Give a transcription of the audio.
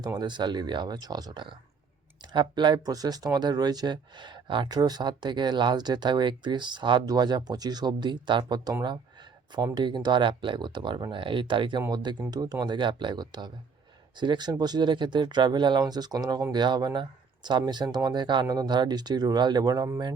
তোমাদের স্যালারি দেওয়া হবে 600 টাকা। অ্যাপ্লাই প্রসেস তোমাদের রয়েছে 18/7 থেকে লাস্ট ডেট থাকবে 31/7/2025 অবধি। তারপর তোমরা ফর্মটি কিন্তু আর অ্যাপ্লাই করতে পারবে না। এই তারিখের মধ্যে কিন্তু তোমাদেরকে অ্যাপ্লাই করতে হবে। সিলেকশন প্রসিজারের ক্ষেত্রে ট্রাভেল অ্যালাউন্সেস কোনো রকম দেওয়া হবে না। সাবমিশন তোমাদেরকে আনন্দধারা district rural development.